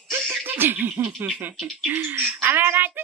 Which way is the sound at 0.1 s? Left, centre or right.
Right.